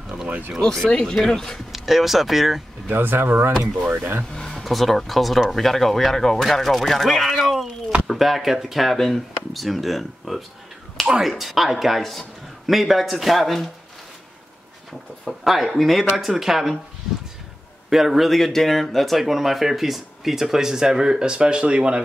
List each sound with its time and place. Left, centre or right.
0.8 s speech: centre
1.7 s speech: centre
2.9 s speech: right
4.3 s a sound: centre
4.6 s speech: centre
14.9 s speech: centre
17.8 s speech: centre